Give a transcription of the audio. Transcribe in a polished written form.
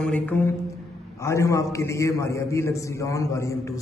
अस्सलामुअलैकुम। आज हम आपके लिए Maria B luxury lawn volume 2।